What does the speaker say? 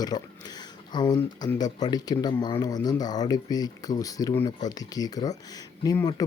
அவன் அந்த படிக்கின்ற மாணவன் வந்து அந்த ஆடு மேய்க்கும் சிறுவனை பார்த்து கேட்குறான், நீ மட்டும்.